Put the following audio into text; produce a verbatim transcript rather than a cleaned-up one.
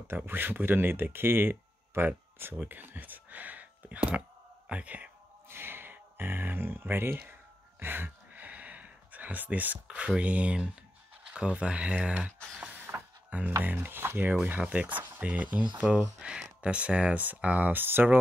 That we, we don't need the key, but so we can, it's be hard. Okay, and ready? It has this green cover here, and then here we have the, the info that says uh, several.